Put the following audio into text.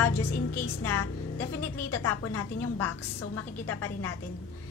Just in case na definitely tatapon natin yung box. So, makikita pa rin natin.